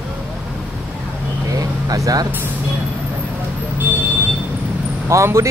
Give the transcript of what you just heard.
Oke, Hazard. Om Budi.